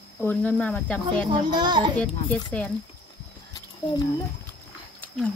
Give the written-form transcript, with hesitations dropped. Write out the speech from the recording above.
โอนเงินมามัดจำแสนหนึ่ง เออ 700,000